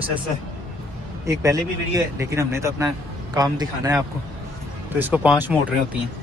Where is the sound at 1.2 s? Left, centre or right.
Centre.